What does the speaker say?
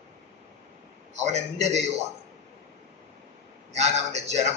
അവൻ എന്റെ ദൈവമാണ്, ഞാൻ അവന്റെ ജനമാണ്.